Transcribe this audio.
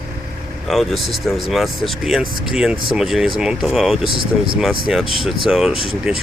Audio system wzmacniacz. Klient samodzielnie zamontował audio system wzmacniacz CO65.